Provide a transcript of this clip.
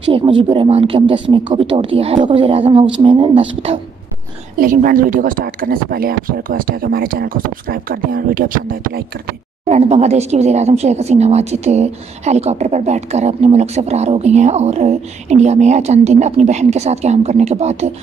शेख मुजीबुर रहमान के मुजस्समे को भी तोड़ दिया है, जो कि वज़ीर आज़म हाउस में नस्ब था। लेकिन फ्रेंड्स, वीडियो को स्टार्ट करने से पहले आपसे रिक्वेस्ट है कि हमारे चैनल को सब्सक्राइब कर दें और वीडियो पसंद आए तो लाइक कर दें। फ्रेंड्स, बांग्लादेश की वज़ीर आज़म शेख हसीना वाजिद हेलीकॉप्टर पर बैठकर अपने मुल्क से फ़रार हो गई हैं और इंडिया में चंद दिन अपनी बहन के साथ क़याम करने के बाद।